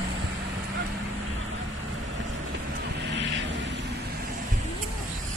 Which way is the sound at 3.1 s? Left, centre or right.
Right.